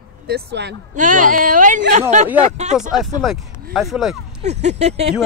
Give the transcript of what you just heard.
This one. Why not? No, yeah, because I feel like you.